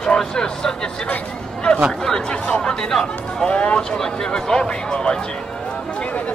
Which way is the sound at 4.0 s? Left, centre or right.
Centre.